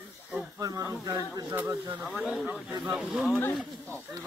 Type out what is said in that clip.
ئەو فەرمان و جاری پێ زابات جانە.